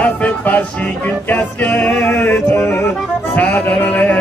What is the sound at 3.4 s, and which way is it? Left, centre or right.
Male singing, centre.